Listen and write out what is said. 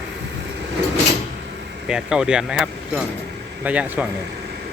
8-9 เดือนนะครับ ช่วงระยะช่วงนี้